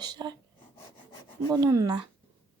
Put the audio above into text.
Bununla.